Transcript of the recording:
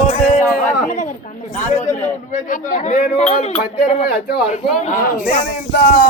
నేను వాళ్ళు పత్తేరు పోయి వచ్చే వరకు నేను ఇంత.